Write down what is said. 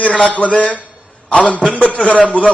இளைஞர்களாக்குவது, அவன் பின்பற்றுகிற.